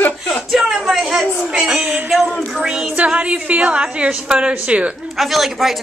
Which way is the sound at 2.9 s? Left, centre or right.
Right.